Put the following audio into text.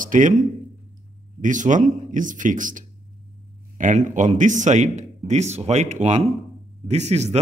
Stem, this one is fixed, and on this side, this white one, this is the